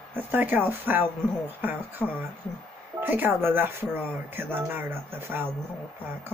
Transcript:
Let's take out a 1,000 horsepower car. Take out the LaFerrari because I know that's a 1,000 horsepower car.